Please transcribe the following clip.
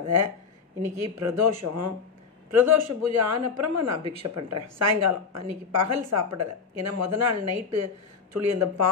இன்றைக்கி பிரதோஷம், பிரதோஷ பூஜை ஆனப்புறமா நான் பிக்ஷை பண்ணுறேன் சாயங்காலம். அன்றைக்கி பகல் சாப்பிடலை, ஏன்னா முத நாள் நைட்டு துளி அந்த.